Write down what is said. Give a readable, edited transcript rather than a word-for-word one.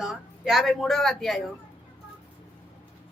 53వ అధ్యాయం.